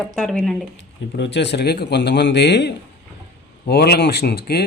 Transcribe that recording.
చెప్తారు వినండి. ఇప్పుడు వచ్చేసరికి కొంతమంది ఓవర్లాక్ మిషన్స్కి.